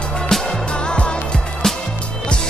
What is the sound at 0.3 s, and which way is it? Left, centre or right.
Music, centre.